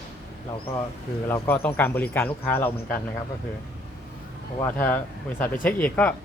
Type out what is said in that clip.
เราก็ต้องการบริการลูกค้าเราเหมือนกันนะครับ ก็คือ เพราะว่าถ้าบริษัทไปเช็คอีกก็